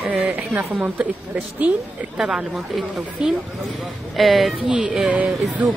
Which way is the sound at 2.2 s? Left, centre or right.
Centre.